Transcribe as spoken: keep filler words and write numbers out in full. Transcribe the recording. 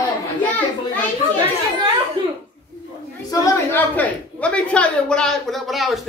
I can't believe I did that. So let me, okay, let me tell you what I, what I, what I was